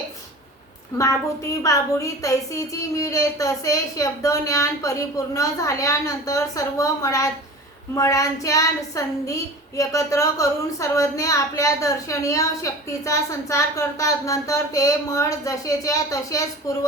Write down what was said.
मागुती बाबुळी तैसीची मिळे. तसे शब्दज्ञान परिपूर्ण झाल्यानंतर सर्व मळांच्या संधी एकत्र करून सर्वज्ञ आपल्या दर्शनीय शक्तीचा संचार करतात. नंतर ते मळ जसेच्या तसेच पूर्व.